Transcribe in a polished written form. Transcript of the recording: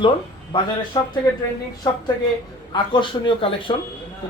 Loan বাজারের সব থেকে ট্রেন্ডিং, সব থেকে আকর্ষণীয় কালেকশন। তো।